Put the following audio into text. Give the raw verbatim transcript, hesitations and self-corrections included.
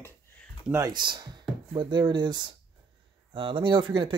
Nice. But there it is. Uh, let me know if you're gonna pick